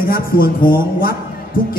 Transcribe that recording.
นะครับส่วนของวัดทุ่ง